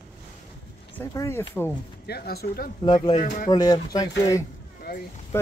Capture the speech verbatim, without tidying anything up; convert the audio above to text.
So beautiful. Yeah, that's all done. Lovely, brilliant. Thank you. Bye.